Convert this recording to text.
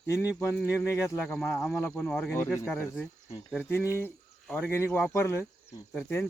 त्यांनी पण निर्णय घेतला का आम्हाला पण ऑर्गॅनिकच करायचं. तर त्यांनी ऑर्गॅनिक वापरलं. तर.